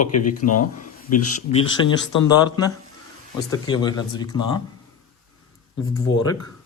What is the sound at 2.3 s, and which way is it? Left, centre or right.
Speech, centre.